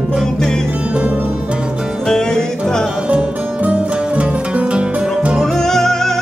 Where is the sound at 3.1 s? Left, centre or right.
Right.